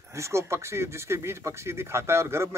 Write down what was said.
जिसके बीज पक्षी यदि खाता है और गर्भ में।